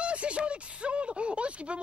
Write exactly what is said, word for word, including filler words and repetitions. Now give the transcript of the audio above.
C'est Jean-Alexandre. Oh, est-ce qu'il peut